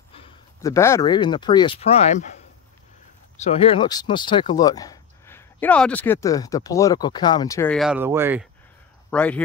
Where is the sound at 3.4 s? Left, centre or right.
Left; by 8.4 s centre.